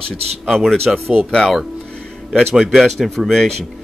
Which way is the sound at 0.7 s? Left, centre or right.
Centre.